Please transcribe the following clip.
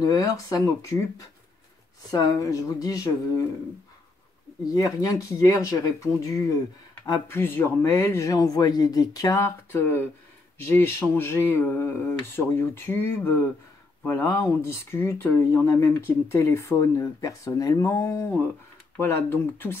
Ça m'occupe. Ça, je vous dis, hier, rien qu'hier, j'ai répondu à plusieurs mails, j'ai envoyé des cartes, j'ai échangé sur YouTube, voilà, on discute, il y en a même qui me téléphonent personnellement, voilà, donc tout.